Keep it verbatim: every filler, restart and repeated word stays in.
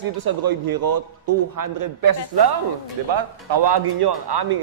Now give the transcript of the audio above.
Dito sa Droid Hero, two hundred pesos lang, di ba? Tawagin nyo ang aming